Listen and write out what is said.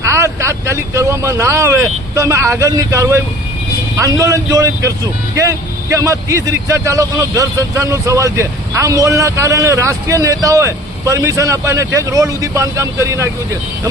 આ તાત્કાલિક કરવામાં ના આવે તો અમે આગળની કાર્યવાહી આંદોલન જોડે જ કરશું. કે આમાં 30 રિક્ષા ચાલકોનો ઘર સંસારનો સવાલ છે. આ મોલના કારણે રાષ્ટ્રીય નેતાઓએ પરમિશન અપાઈને ઠેક રોડ સુધી બાંધકામ કરી નાખ્યું છે.